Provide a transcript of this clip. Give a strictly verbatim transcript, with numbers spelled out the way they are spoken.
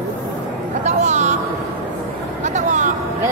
Katawa. Katawa.